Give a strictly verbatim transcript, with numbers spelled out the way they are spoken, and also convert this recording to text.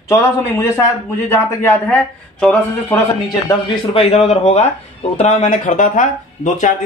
चौदह सौ नहीं, मुझे शायद मुझे जहाँ तक याद है चौदह सौ से थोड़ा सा नीचे दस बीस रुपये इधर उधर होगा, तो उतना में मैंने खरीदा था दो चार दिन।